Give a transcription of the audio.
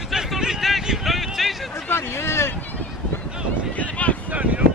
You just told me thank you. Now you change it. Everybody in.